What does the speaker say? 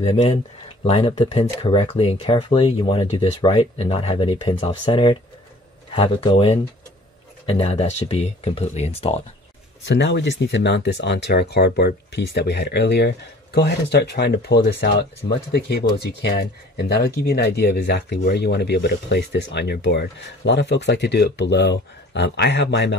Them in, line up the pins correctly and carefully. You want to do this right and not have any pins off-centered. Have it go in, and now that should be completely installed. So now we just need to mount this onto our cardboard piece that we had earlier. Go ahead and start trying to pull this out as much of the cable as you can, and that'll give you an idea of exactly where you want to be able to place this on your board. A lot of folks like to do it below. I have my mount.